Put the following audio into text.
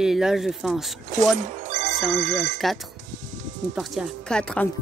Et là, je fais un squad. C'est un jeu à 4. Une partie à 4 un peu.